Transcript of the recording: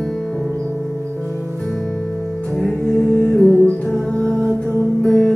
手を畳め。